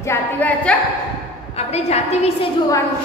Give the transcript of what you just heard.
જાતિવાચક, આપણે જાતિ વિશે જોવાનું.